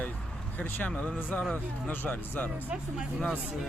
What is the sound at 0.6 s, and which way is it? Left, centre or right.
Speech, left.